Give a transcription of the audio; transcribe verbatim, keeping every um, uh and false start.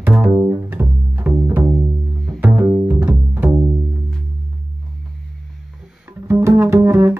(no speech)